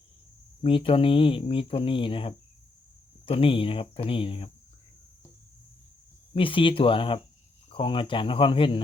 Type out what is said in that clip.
มีตัวนี้มีตัวนี้นะครับ ตัวนี้นะครับ ตัวนี้นะครับ มีสี่ตัวนะครับ ของอาจารย์นครเพ็ญ